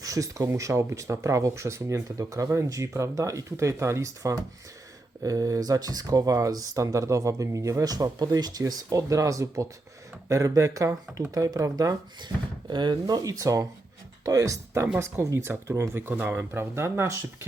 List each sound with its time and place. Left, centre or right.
0.0 s speech: right
7.9 s speech: right
12.2 s speech: right
13.3 s speech: right